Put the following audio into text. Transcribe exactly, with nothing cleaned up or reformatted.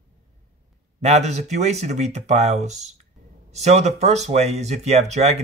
Now there's a few ways to delete the files. So the first way is if you have drag and